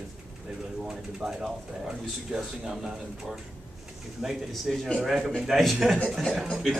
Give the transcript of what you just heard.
If they really wanted to bite off that. Are you suggesting I'm not impartial? You can make the decision or the recommendation.